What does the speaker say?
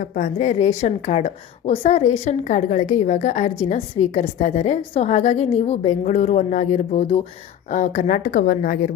ಏನಪ್ಪ ಅಂದರೆ ration card, ಹೊಸ ರೇಷನ್ ಕಾರ್ಡ್ಗಳಿಗೆ ಇವಾಗ ಅರ್ಜಿನ ಸ್ವೀಕರಿಸ್ತಾ ಇದ್ದಾರೆ. ಸೊ ಹಾಗಾಗಿ ನೀವು ಬೆಂಗಳೂರು ಒನ್ನಾಗಿರ್ಬೋದು, ಕರ್ನಾಟಕವನ್ನಾಗಿರ್ಬೋದು.